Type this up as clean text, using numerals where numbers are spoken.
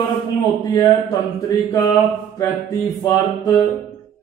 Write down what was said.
पूर्ण होती है तंत्रिका प्रतिवर्त।